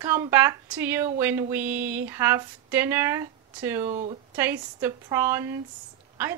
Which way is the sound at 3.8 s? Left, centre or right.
Centre.